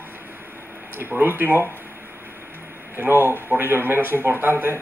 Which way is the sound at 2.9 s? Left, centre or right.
Right.